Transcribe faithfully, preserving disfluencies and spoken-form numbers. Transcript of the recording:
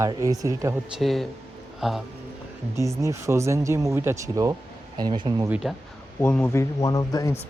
আর এই সিটিটা হচ্ছে ডিজনির ফ্রোজেন যে মুভিটা ছিল, অ্যানিমেশন মুভিটা, ওই মুভির one of the.